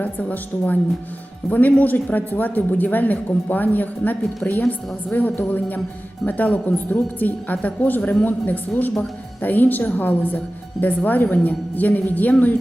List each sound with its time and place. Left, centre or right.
0.0 s a woman's voice: left